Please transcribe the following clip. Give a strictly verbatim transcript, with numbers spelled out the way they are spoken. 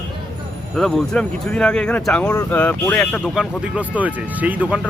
দাদা, বলছিলাম কিছুদিন আগে এখানে চাঙড় আহ, পড়ে একটা দোকান ক্ষতিগ্রস্ত হয়েছে, সেই দোকানটার।